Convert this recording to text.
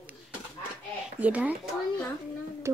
You done? Huh?